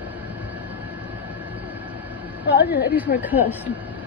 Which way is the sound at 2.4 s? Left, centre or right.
Left.